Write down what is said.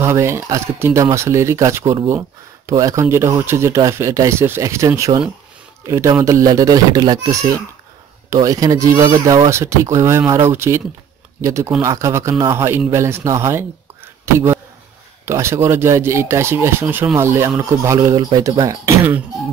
ভাবে আজকে তিনটা মাসলেরই কাজ করব। তো এখন যেটা হচ্ছে যে ট্রাইসেপস এক্সটেনশন, এটা আমাদের ল্যাটারাল হেডে লাগতেছে। তো এখানে যেভাবে দেওয়া আছে ঠিক ওইভাবে মারা উচিত, যাতে কোনো আঁকা বাঁকা না হয়, ইনব্যালেন্স না হয় ঠিকভাবে। তো আশা করা যায় যে এই ট্রাইসেপস এক্সটেনশন মারলে আমরা খুব ভালো রেজাল্ট পাইতে পারি।